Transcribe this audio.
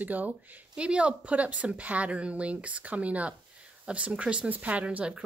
Ago. Maybe I'll put up some pattern links coming up of some Christmas patterns I've